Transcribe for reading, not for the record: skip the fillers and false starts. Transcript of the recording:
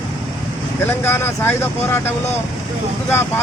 తెలంగాణ సాయుధ పోరాటంలో చురుకుగా.